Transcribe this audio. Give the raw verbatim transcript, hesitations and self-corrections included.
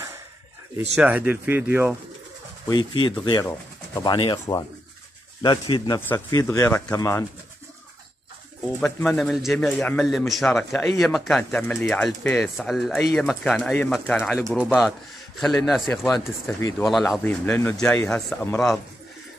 يشاهد الفيديو ويفيد غيره. طبعا يا اخوان لا تفيد نفسك، فيد غيرك كمان. وبتمنى من الجميع يعمل لي مشاركة أي مكان تعمل لي، على الفيس، على أي مكان، أي مكان، على الجروبات. خلي الناس يا إخوان تستفيد والله العظيم، لأنه جاي هسه أمراض.